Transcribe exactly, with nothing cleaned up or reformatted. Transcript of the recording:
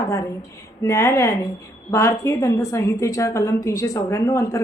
आधारे न्यायालयाने भारतीय दंडसंहितेच्या कलम तीनशे चौऱ्याण्णव अंतर्गत.